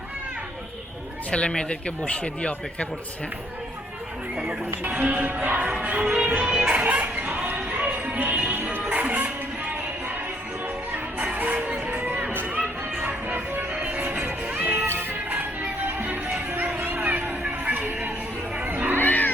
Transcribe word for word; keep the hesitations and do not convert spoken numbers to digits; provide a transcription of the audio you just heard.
ছেলে মেয়েদেরকে বসিয়ে দিয়ে অপেক্ষা করছে।